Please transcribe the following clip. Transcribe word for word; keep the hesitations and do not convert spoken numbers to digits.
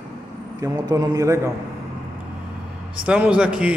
Tem uma autonomia legal. Estamos aqui.